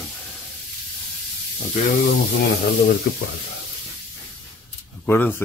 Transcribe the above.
Ok, amigos, vamos a manejarlo a ver qué pasa. Acuérdense.